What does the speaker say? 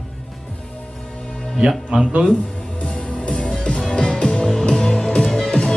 Ya, mantul.